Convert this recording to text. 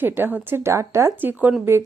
সেটা হচ্ছে ডাটা, চিকন।